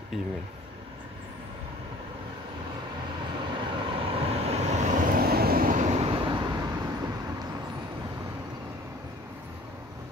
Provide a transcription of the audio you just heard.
Evening.